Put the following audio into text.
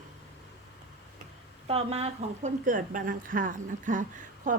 ต่อมาของคนเกิดวันอังคารนะคะความ